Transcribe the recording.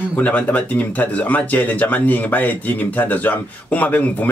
Kunabantu abadinga imithandazo, amajele nje amaningi bayayidinga imithandazo yami uma bengivume.